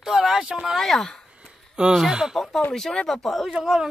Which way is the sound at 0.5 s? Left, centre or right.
Centre.